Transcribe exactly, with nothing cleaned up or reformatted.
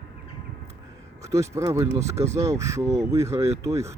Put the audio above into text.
Хтось правильно сказав, що виграє той,